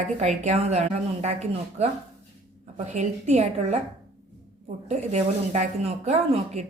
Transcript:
കഴിക്കാവുന്നതാണ്. ഒന്ന് ഉണ്ടാക്കി നോക്കുക. അപ്പോൾ ഹെൽത്തി ആയിട്ടുള്ള പുട്ട് ഇതേപോലെ ഉണ്ടാക്കി നോക്കുക. നോക്കിയിട്ട്.